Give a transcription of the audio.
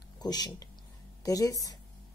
quotient. That is,